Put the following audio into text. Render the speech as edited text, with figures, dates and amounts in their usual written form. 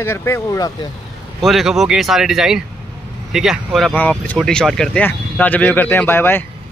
घर पे और उड़ाते हैं। वो देखो वो गए सारे डिज़ाइन, ठीक है। और अब हम अपनी स्कूटी शॉर्ट करते हैं, राजा भैया करते हैं बाय बाय।